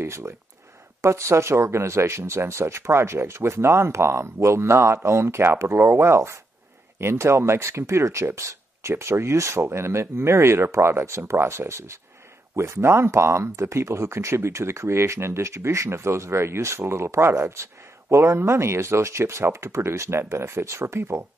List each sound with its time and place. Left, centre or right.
0.0 s speech: right